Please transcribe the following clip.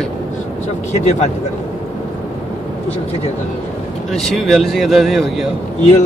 सब खेती पाती गरेको, सब खेती गरेको। अनि सिमी भ्याली चाहिँ यता नै हो कि हो? यो।